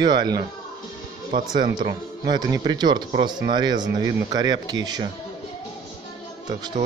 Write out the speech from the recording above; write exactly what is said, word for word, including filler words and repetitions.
Идеально. По центру. Но это не притерто, просто нарезано. Видно, корябки еще. Так что.